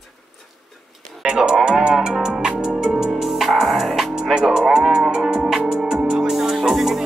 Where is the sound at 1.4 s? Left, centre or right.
Centre.